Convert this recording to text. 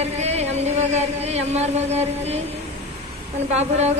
గారికి, ఎండిఓ గారికి, ఎంఆర్ఓ గారికి, మన బాబురావు.